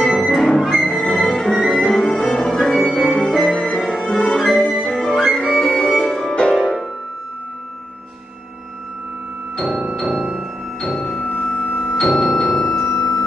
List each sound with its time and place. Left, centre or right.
0.3 s music: centre
2.9 s music: centre
4.9 s music: centre
9.7 s music: centre
11.0 s music: centre